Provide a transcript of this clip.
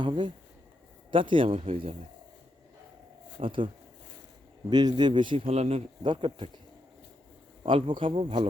হবে, তাতেই আমার হয়ে যাবে। অত বীজ দিয়ে বেশি ফলানোর দরকারটা কি? অল্প খাবো, ভালো।